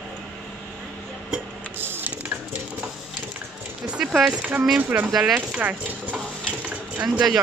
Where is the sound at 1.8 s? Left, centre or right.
Right.